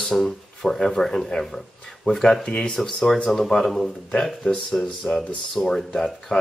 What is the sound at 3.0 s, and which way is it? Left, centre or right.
Speech, centre.